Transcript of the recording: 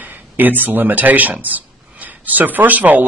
its limitations. So first of all,